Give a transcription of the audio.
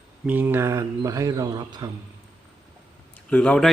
มีงานมาให้เรารับทำหรือเราได้